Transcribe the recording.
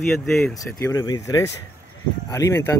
10 de septiembre de 2023, alimentando.